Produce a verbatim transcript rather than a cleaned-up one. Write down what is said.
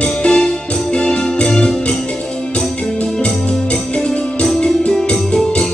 (no speech)